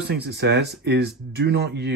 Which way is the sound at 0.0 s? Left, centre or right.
Right.